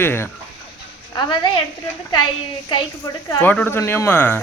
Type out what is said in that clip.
அவ தான் எடுத்துட்டு வந்து கைக்கு போட்டு போட்டு விட சொன்னியம்மா.